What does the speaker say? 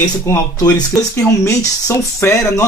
Com autores que realmente são fera.